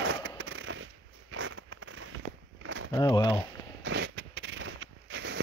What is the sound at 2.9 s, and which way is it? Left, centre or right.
Speech, centre.